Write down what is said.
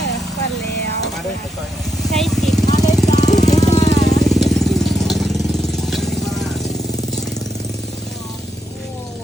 ควันแล้ว มาได้ ใช้จิกมาเลยจ้า